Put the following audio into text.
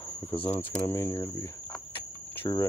because then it's going to mean you're going to be true right.